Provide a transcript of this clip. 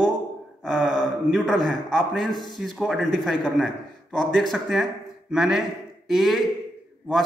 Neutral हैं। आपने इस चीज़ को आइडेंटिफाई करना है। तो आप देख सकते हैं मैंने ए वाज।